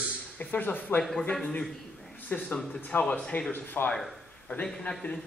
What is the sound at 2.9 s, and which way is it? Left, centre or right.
Speech, left.